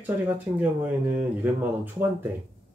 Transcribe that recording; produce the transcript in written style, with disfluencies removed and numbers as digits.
짜리 같은 경우에는 200만원 초반대.